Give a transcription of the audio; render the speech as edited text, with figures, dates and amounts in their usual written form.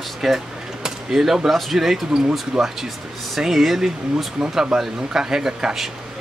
Que ele é o braço direito do músico e do artista. Sem ele, o músico não trabalha, ele não carrega caixa.